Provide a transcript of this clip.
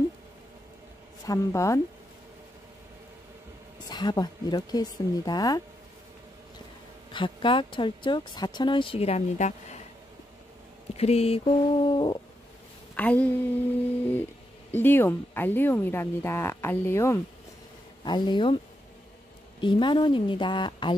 3번, 4번 이렇게 있습니다. 각각 철쭉 4,000원씩이랍니다. 그리고 알리움이랍니다. 알리움 2만원입니다.